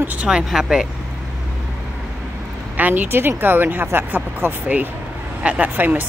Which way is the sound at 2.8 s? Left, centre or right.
Right.